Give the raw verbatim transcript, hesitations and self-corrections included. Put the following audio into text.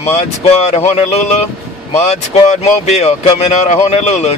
Mod Squad Honolulu, Mod Squad Mobile coming out of Honolulu.